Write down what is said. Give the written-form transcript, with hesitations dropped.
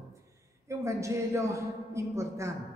È un Vangelo importante.